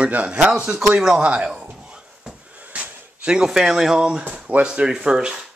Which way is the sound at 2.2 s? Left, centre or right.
Right.